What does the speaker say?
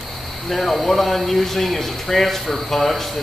Now what I'm using is a transfer punch.